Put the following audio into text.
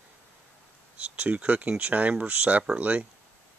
It's two cooking chambers separately.